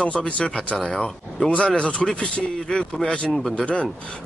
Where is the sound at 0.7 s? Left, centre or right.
Centre.